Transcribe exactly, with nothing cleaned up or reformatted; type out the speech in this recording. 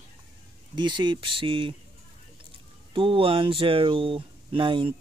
D C F C two one zero nine.